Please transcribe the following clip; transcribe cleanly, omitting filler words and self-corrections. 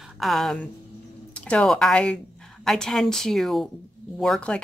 So I tend to work like